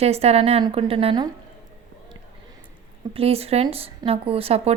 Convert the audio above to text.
చేస్తారని అనుకుంటున్నాను. Please friends, నాకు సపోర్ట్.